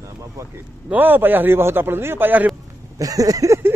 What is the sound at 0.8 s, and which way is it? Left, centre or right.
A man's voice, right.